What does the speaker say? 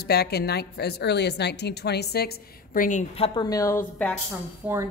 Back in as early as 1926, bringing pepper mills back from foreign